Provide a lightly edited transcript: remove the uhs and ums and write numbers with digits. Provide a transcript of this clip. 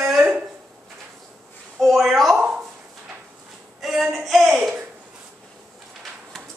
Oil and egg.